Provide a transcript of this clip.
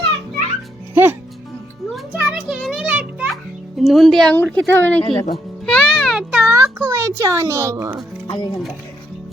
নুন ছাড়া খেয়ে নিলে একটা। নুন দিয়ে আঙুর খেতে হবে নাকি? হ্যাঁ, টক হয়েছে অনেক। আর এখানটা।